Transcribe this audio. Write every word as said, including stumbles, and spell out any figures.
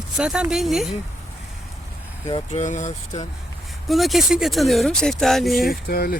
Zaten belli. Hı hı. Yaprağını hafiften. Bunu kesinlikle tanıyorum. Şeftali. Şeftali.